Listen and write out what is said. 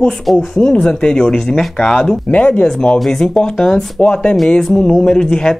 Ou fundos anteriores de mercado, médias móveis importantes ou até mesmo números de